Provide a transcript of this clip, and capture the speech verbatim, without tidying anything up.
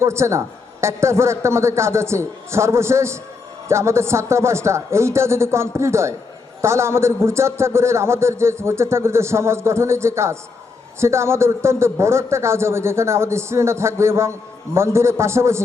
করছে না, একটার পর একটা আমাদের কাজ আছে। সর্বশেষ যে আমাদের ছাত্রাবাসটা, এইটা যদি কমপ্লিট হয় তাহলে আমাদের গুরুচাঁদ ঠাকুরের, আমাদের যে হরিচাঁদ ঠাকুরের যে সমাজ গঠনের যে কাজ, সেটা আমাদের অত্যন্ত বড় একটা কাজ হবে, যেখানে আমাদের স্টুডেন্টরা থাকবে এবং মন্দিরের পাশাপাশি।